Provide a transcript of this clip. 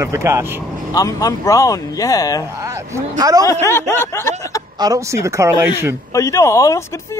Of the cash. I'm brown, yeah. I don't see the correlation. Oh, you don't? Oh, that's good for